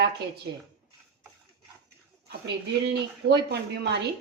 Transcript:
રાખે છે. આપણી દિલની કોઈ પણ બીમારી.